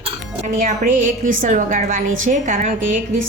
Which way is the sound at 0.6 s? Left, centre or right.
Right.